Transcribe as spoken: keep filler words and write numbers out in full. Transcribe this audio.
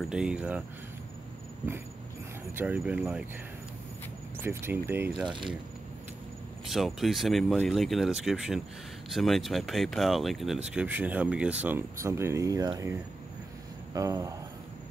Days. Uh, it's already been like fifteen days out here. So please send me money. Link in the description. Send money to my PayPal. Link in the description. Help me get some something to eat out here. Uh.